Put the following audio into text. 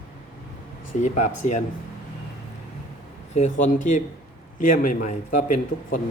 สีปราบเซียน คือคนที่ เลี่ยมใหม่ๆก็เป็นทุกคน